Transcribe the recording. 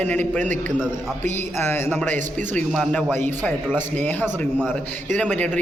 തന്നെയാണ് ഇപ്പോഴും നിൽക്കുന്നത്. അപ്പോൾ ഈ നമ്മുടെ SP ശ്രീകുമാറിന്റെ വൈഫായിട്ടുള്ള സ്നേഹ ശ്രീകുമാർ ഇതിനെ പറ്റിയിട്ടൊരു